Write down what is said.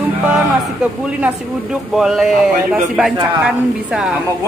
Tumpeng, nasi kebuli, nasi uduk boleh, nasi bancakan bisa. Sama gua.